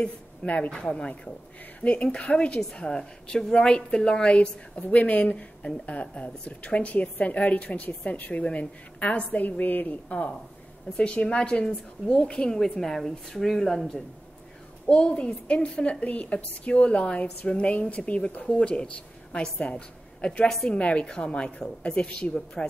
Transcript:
Mary Carmichael. And it encourages her to write the lives of women and the sort of early 20th century women as they really are. And so she imagines walking with Mary through London. All these infinitely obscure lives remain to be recorded, I said, addressing Mary Carmichael as if she were present.